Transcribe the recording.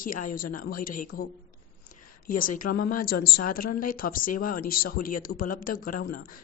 आयोजना भइरहेको हो। यसै क्रममा जनसाधारणलाई थप सेवा अनि सहुलियत उपलब्ध गराउन।